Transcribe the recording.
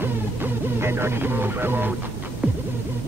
Energy overload.